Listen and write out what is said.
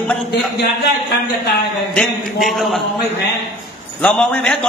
มัน เด็กอยากได้ตังค์จะตายไป เด็ก เรามองไม่แพ้ เรามองไม่แพ้ตอน